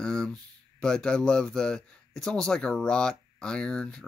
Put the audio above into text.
But I love it's almost like a wrought iron.